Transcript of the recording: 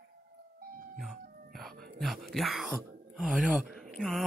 No, no, no, no, oh, no, no.